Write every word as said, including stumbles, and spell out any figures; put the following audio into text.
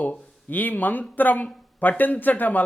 ఈ మంత్రం పఠించటం.